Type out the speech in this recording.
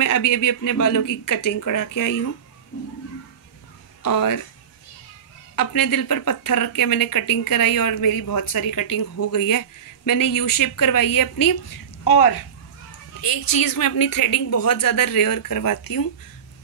मैं अभी अभी अपने बालों की कटिंग करा के आई हूँ और अपने दिल पर पत्थर रख के मैंने कटिंग कराई और मेरी बहुत सारी कटिंग हो गई है। मैंने यू शेप करवाई है अपनी। और एक चीज़, मैं अपनी थ्रेडिंग बहुत ज़्यादा रेयर करवाती हूँ।